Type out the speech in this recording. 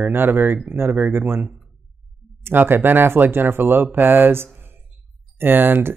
Not a very good one. Okay, Ben Affleck, Jennifer Lopez, and